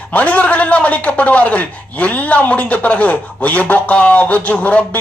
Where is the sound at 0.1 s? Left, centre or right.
Left.